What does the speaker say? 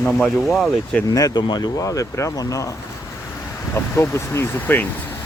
Намалювали чи не домалювали прямо на автобусній зупинці.